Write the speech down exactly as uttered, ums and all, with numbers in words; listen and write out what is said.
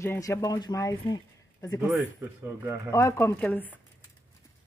Gente, é bom demais, né? Fazer com... Dois, pessoal, agarrar. Olha como que eles...